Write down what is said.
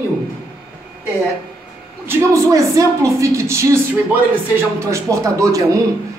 Digamos um exemplo fictício, embora ele seja um transportador de E1,